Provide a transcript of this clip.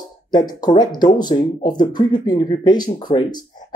That correct dosing of the prepupation crate.